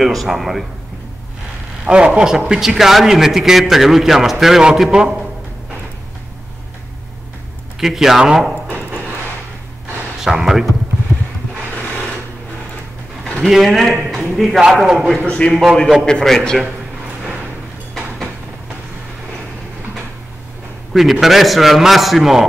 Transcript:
Dello summary. Allora posso appiccicargli un'etichetta che lui chiama stereotipo, che chiamo summary. Viene indicato con questo simbolo di doppie frecce. Quindi per essere al massimo